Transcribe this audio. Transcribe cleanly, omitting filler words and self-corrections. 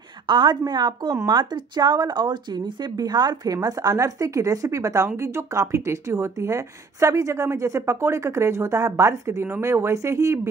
आज मैं आपको मात्र चावल और चीनी से बिहार फेमस अनारसे की रेसिपी बताऊंगी जो काफ़ी टेस्टी होती है। सभी जगह में जैसे पकोड़े का क्रेज होता है बारिश के दिनों में, वैसे ही।